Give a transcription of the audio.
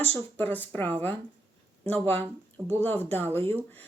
Наша справа нова була вдалою.